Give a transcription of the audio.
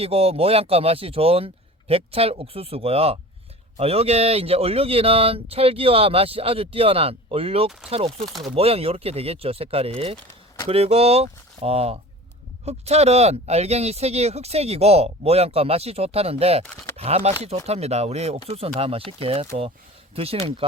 이고 모양과 맛이 좋은 백찰 옥수수고요. 요게 이제 얼육이는 찰기와 맛이 아주 뛰어난 얼육 찰 옥수수고 모양이 이렇게 되겠죠, 색깔이. 그리고 흑찰은 알갱이 색이 흑색이고 모양과 맛이 좋다는데 다 맛이 좋답니다. 우리 옥수수는 다 맛있게 또 드시니까.